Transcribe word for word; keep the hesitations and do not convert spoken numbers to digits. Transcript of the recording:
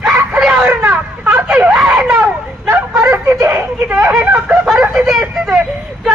ಕರ್ಸ್ರಿ ಅವ್ರನ್ನ. ಆಕೆ ಹೇಳಿ ನಾವು ನಮ್ಮ ಪರಿಸ್ಥಿತಿ ಹೆಂಗಿದೆ, ಹೆಣ್ಮಕ್ಳ ಪರಿಸ್ಥಿತಿ ಎಷ್ಟಿದೆ.